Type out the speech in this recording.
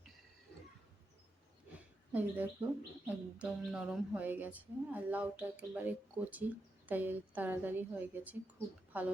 এই দেখো একদম নরম হয়ে গেছে, আর লাউটা একেবারে কচি, তাই তাড়াতাড়ি হয়ে গেছে, খুব ভালো।